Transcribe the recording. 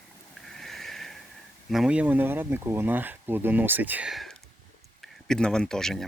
На моєму винограднику вона плодоносить під навантаженням.